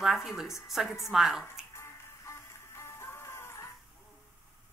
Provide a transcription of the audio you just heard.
Laugh, you lose, so I could smile.